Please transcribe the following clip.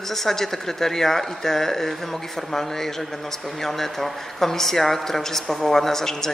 W zasadzie te kryteria i te wymogi formalne, jeżeli będą spełnione, to komisja, która już jest powołana, zarządzenie.